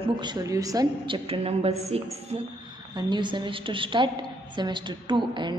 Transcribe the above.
Book solution, chapter number 6. A new semester start, semester 2 and.